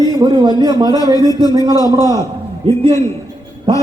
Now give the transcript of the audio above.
ഒരു വലിയ മഴ പെയ്തിട്ട് നിങ്ങൾ നമ്മുടെ ഇന്ത്യൻ.